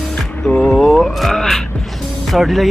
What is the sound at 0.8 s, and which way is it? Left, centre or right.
Speech, centre.